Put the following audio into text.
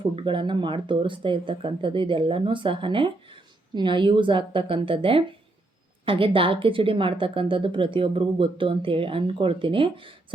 ಫುಡ್ಗಳನ್ನು ಮಾಡಿ ತೋರಿಸ್ತಾ ಇರ್ತಕ್ಕಂಥದ್ದು. ಇದೆಲ್ಲನೂ ಸಹ ಯೂಸ್ ಆಗ್ತಕ್ಕಂಥದ್ದೇ. ಹಾಗೆ ದಾಲ್ ಕಿಚಡಿ ಮಾಡ್ತಕ್ಕಂಥದ್ದು ಪ್ರತಿಯೊಬ್ಬರಿಗೂ ಗೊತ್ತು ಅಂತ ಹೇಳಿ ಅಂದ್ಕೊಳ್ತೀನಿ.